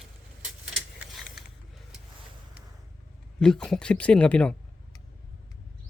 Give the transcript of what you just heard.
ลึก60 เซนครับพี่น้อง